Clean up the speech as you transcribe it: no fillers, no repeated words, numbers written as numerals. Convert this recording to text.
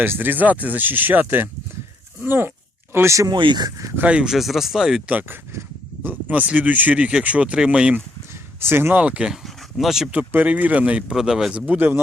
Зрізати, зачищати. Ну, лишимо їх, хай вже зростають так. На слідуючий рік, якщо отримаємо сигналки, начебто перевірений продавець, буде в нас.